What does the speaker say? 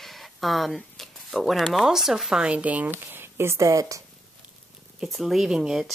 But what I'm also finding is that it's leaving it.